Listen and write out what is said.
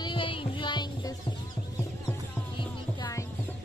Enjoying this evening time.